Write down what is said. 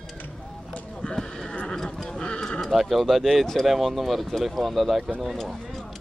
Dacă îl dă de aici, cerem un număr de telefon, dar dacă nu, nu.